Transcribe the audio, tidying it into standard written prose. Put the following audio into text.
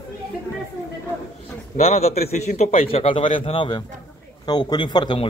Da, dar trebuie să ieșim tot pe aici, că altă variantă n-avem. Că ocolim foarte mult.